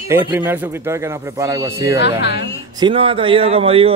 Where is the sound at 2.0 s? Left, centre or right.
Left.